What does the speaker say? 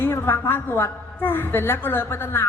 มาฟังพระสวด จ้ะ เสร็จแล้วก็เลยไปตลาด